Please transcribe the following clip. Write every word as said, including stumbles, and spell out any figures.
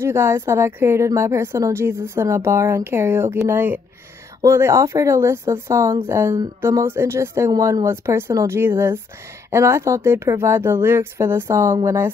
You guys that I created my personal Jesus in a bar on karaoke night? Well, they offered a list of songs, and the most interesting one was Personal Jesus, and I thought they'd provide the lyrics for the song when I